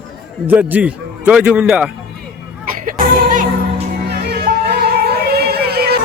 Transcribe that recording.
Jajji, Joy Zubeen da.